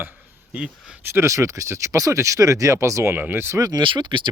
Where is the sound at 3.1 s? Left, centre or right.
Right.